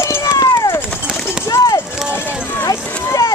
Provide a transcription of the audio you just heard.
Good. Nice and steady.